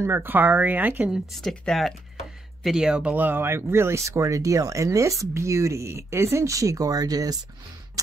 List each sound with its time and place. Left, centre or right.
0.0 s speech: right
1.5 s speech: centre
2.6 s speech: centre; by 7.3 s right